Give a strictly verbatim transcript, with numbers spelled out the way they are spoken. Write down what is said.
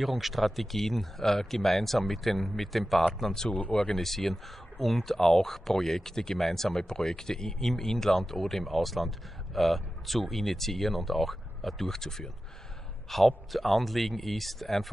Strategien äh, gemeinsam mit den, mit den Partnern zu organisieren und auch Projekte, gemeinsame Projekte im Inland oder im Ausland äh, zu initiieren und auch äh, durchzuführen. Hauptanliegen ist einfach,